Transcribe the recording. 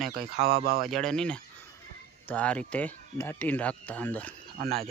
કંઈ ખાવા બાવા જડે નહીં ને, તો આ રીતે દાટીને રાખતા અંદર અનાજ.